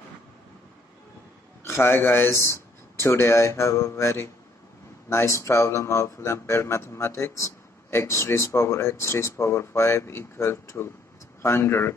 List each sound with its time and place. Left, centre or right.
1.6 s a man's voice: left